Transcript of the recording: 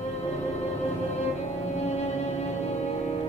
(no speech)